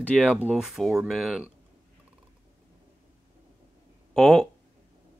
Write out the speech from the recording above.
Diablo 4, man. Oh.